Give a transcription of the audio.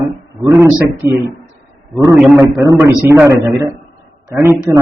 குருவின் சக்தியை குரு எம்மை பெரும்படி செய்தாரே தவிர தனித்து.